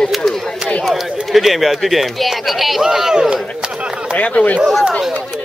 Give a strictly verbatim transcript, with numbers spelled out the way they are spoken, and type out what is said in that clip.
Good game, guys. Good game. Yeah, good game, you guys. They have to win.